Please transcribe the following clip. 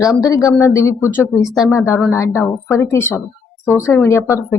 રામધરી ગામના દેવી પૂજક વિસ્તારમાં દારૂના અડ્ડાઓ ફરીથી શરૂ. સોશિયલ મીડિયા પર.